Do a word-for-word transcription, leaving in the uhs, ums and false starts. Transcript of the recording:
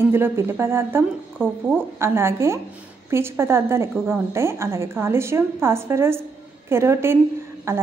ఇందులో పిండి పదార్థం, కొవ్వు, అలాగే పీచు పదార్థాలు ఎక్కువగా ఉంటాయి. అలాగే calcium, phosphorus, keratin, అలాగే.